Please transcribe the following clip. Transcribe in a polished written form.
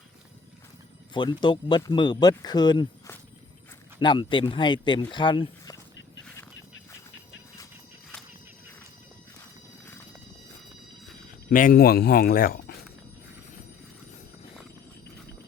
ฝนตกเบิดมื้อเบิดคืน น้ำเต็มไฮ่เต็มคัน แมงง่วงฮ้องแล้ว